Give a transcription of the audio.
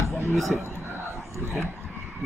Then we save. Okay.